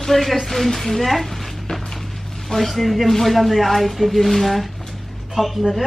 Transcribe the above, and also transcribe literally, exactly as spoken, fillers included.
Bunları göstereyim size. O işte dediğim Hollanda'ya ait dediğim tatları.